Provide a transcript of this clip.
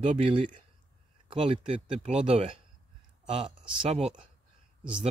Dobili kvalitetne plodove, a samo